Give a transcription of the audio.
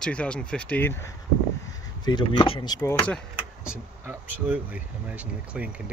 2015 VW Transporter. It's in absolutely amazingly clean condition.